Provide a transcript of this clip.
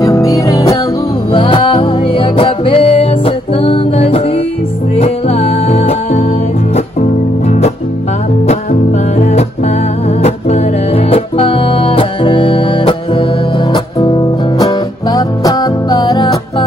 Eu mirei na lua e acabei acertando as estrelas. Pa, pa, para, pa, parará, parará. Pa, pa, para, pa.